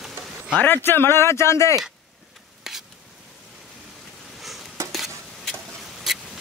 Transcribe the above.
அரைச்ச மிளகாய் சாந்து.